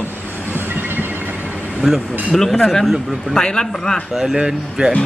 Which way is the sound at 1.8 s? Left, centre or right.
Centre.